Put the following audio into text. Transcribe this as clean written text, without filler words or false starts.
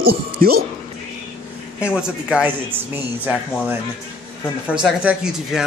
Hey, what's up, you guys? It's me, Zach Moreland, from the First Second Tech YouTube channel.